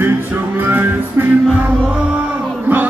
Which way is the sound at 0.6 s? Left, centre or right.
Right.